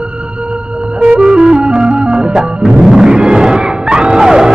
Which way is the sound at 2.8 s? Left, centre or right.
Centre.